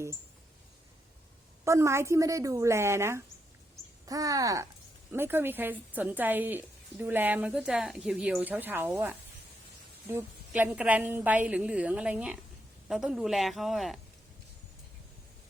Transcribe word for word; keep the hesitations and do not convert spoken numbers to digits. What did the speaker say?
ต้นไม้ที่ไม่ได้ดูแลนะ ถ้าไม่ค่อยมีใครสนใจดูแลมันก็จะเหี่ยวๆเฉาๆอ่ะ ดูแกรนๆใบเหลืองๆอะไรเงี้ย เราต้องดูแลเขาอ่ะ